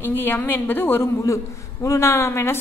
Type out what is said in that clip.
இங்கு எம் என்பது ஒரு முழு. முழுனா நம்ம என்ன